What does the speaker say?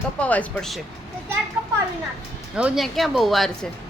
કપાવવા જ પડશે. તો ત્યાર કપાવી નાખ. હવે ત્યાં ક્યાં બહુ વાર છે?